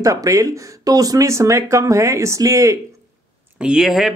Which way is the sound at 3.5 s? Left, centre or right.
Centre.